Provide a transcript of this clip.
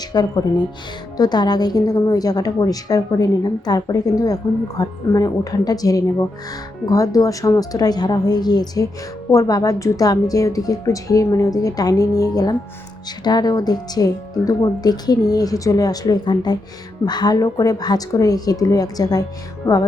পরিষ্কার করে নিই। তো তার আগে কিন্তু আমি ওই জায়গাটা পরিষ্কার করে নিলাম। তারপরে কিন্তু এখন ঘর মানে উঠানটা ঝেড়ে নেব। ঘর দুয়ার সমস্তটাই ঝাড়া হয়ে গিয়েছে। ওর বাবার জুতা আমি যে ওদিকে একটু ঝেড়ে মানে ওদিকে টাইনে নিয়ে গেলাম, সেটা আর ও দেখছে, কিন্তু ও দেখে নিয়ে এসে চলে আসলো এখানটায়, ভালো করে ভাঁজ করে রেখে দিল এক জায়গায়। বাবা।